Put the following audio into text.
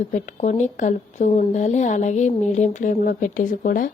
పెట్టుకొని కలుపుతూ ఉండాలి. అలాగే మీడియం ఫ్లేమ్లో పెట్టేసి కూడా.